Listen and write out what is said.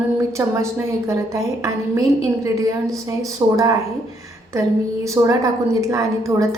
म्हणून मी चम्मचनं हे करत आहे. आणि मेन इन्ग्रेडियंट्स हे सोडा आहे, तर मी सोडा टाकून घेतला आणि थोडं.